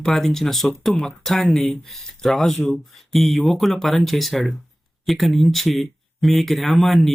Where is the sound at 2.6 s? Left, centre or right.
Left.